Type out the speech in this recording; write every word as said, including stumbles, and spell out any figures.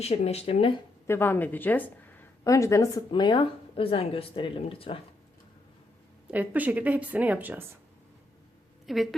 Pişirme işlemine devam edeceğiz. Önceden ısıtmaya özen gösterelim lütfen. Evet, bu şekilde hepsini yapacağız. Evet.